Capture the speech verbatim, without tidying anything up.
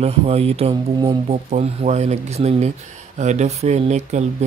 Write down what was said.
La, waaye itam bu moom boppam. Waaye nag gis nañ ne dafee nekkal.